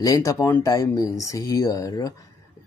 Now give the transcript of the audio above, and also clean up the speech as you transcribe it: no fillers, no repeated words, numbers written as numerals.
Length upon time means here.